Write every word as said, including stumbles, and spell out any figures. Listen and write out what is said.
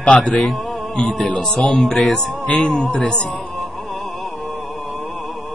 Padre y de los hombres entre sí.